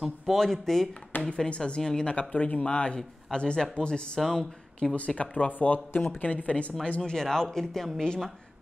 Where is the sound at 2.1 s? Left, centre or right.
Left.